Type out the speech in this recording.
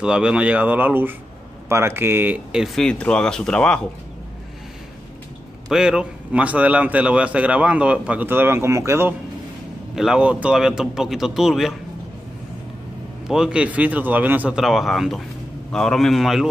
Todavía no ha llegado la luz para que el filtro haga su trabajo. Pero más adelante lo voy a estar grabando para que ustedes vean cómo quedó. El agua todavía está un poquito turbia porque el filtro todavía no está trabajando. Ahora mismo no hay luz.